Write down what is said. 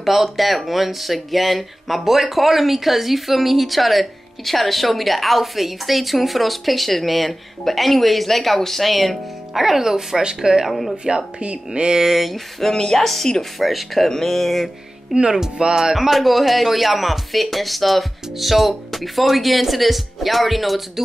About that once again. My boy calling me cause you feel me, he try to show me the outfit. You stay tuned for those pictures, man. But anyways, like I was saying, I got a little fresh cut. I don't know if y'all peep, man. You feel me? Y'all see the fresh cut, man. You know the vibe. I'm about to go ahead and show y'all my fit and stuff. So before we get into this, y'all already know what to do.